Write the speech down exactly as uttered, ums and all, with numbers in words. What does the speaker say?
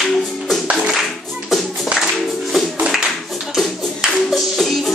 She